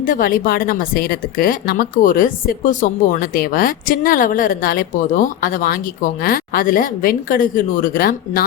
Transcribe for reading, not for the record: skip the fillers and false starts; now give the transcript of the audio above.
இந்த வழிபாடு நம்ம செய்யறதுக்கு நமக்கு ஒரு செப்பு சொம்பு ஒன்று தேவை. சின்ன அளவில் இருந்தாலே போதும், அதை வாங்கிக்கோங்க. அதுல வெண்கடுகு 100 கிராம்,